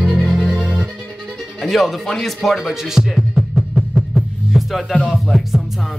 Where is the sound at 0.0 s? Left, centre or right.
Right.